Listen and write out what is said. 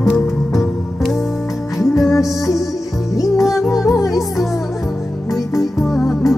爱若是永远袂散，为你我。